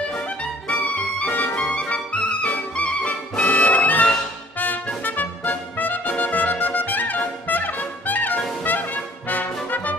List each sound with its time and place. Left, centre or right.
0.4 s music: left
5.0 s trumpet: left
8.6 s brass instrument: left
9.7 s music: left